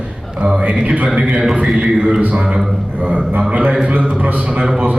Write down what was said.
എനിക്ക് ട്രെൻഡിങ് ആയിട്ട് ഫീൽ ചെയ്ത ഒരു സാധനം, നമ്മുടെ ലൈഫിൽ എന്ത് പ്രശ്നം ഉണ്ടായാലും.